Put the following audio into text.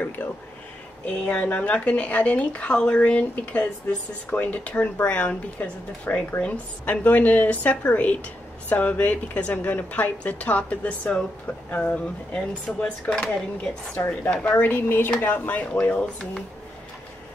There we go. And I'm not going to add any colorant because this is going to turn brown because of the fragrance. I'm going to separate some of it because I'm going to pipe the top of the soap. And so let's go ahead and get started. I've already measured out my oils and